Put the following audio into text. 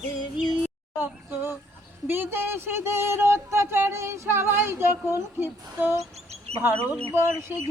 দেরি রক্ত। বিদেশিদের অত্যাচারে সবাই যখন ক্ষিপ্ত, ভারতবর্ষে।